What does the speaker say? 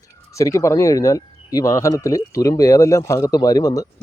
ശരിക്കും പറഞ്ഞു കഴിഞ്ഞാൽ ഈ വാഹനത്തിൽ തുരുമ്പ് ഏതെല്ലാം ഭാഗത്ത് വരുമെന്ന്.